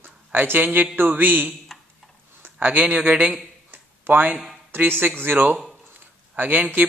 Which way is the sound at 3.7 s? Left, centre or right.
Right.